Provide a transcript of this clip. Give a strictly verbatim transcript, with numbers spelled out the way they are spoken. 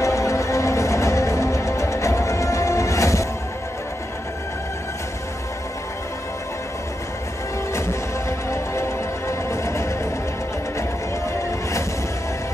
(no speech)